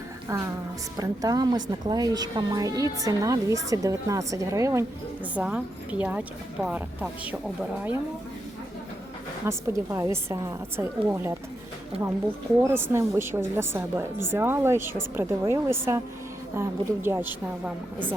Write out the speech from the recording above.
З принтами, з наклеїчками, і ціна 219 гривень за 5 пар. Так що обираємо. А сподіваюся, цей огляд вам був корисним, ви щось для себе взяли, щось придивилися. Буду вдячна вам за